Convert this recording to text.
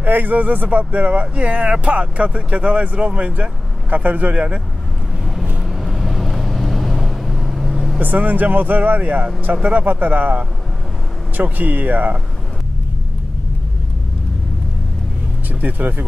Egzoz nasıl patlıyor ama. Yeah, pat. Catalyzer olmayınca. Katalizör yani. Isınınca motor var ya, çatıra patara. Çok iyi ya. Ciddi trafik.